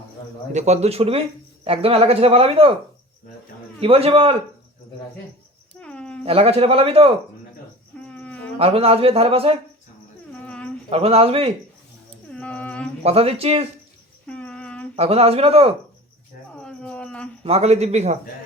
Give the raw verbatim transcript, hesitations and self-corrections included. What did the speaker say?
দিয়ে কতদূর ছুটবি? একদম এলাকা ছেড়ে পালাবি তো? কি বলছি বল? এলাকা ছেড়ে পালাবি তো? আর কোনো আসবি ধারে পাশে? আর কোনো আসবি? কথা দিচ্ছিস? আর কোনো আসবি না তো? মা কালী দিব্যি খা।